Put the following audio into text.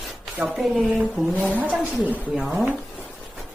옆에는 공용 화장실이 있고요.